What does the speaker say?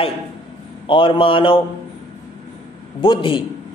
और मानव बुद्धि।